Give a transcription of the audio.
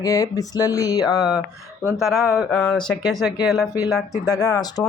ಬಿಸಿಲಲ್ಲಿ ಒಂಥರ ಸೆಕೆ ಸೆಕೆ ಎಲ್ಲ ಫೀಲ್ ಆಗ್ತಿದ್ದಾಗ ಅಷ್ಟೊಂದು.